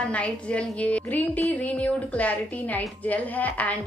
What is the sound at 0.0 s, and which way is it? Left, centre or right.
A woman's voice, left.